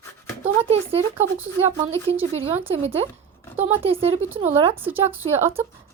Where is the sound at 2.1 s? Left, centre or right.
Right.